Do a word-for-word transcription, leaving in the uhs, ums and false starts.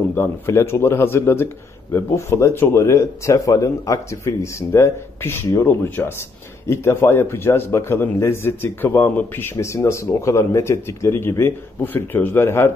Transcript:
Filetoları hazırladık ve bu filetoları Tefal'ın Actifree'sinde pişiriyor olacağız. İlk defa yapacağız. Bakalım lezzeti, kıvamı, pişmesi nasıl, o kadar methettikleri gibi bu fritözler her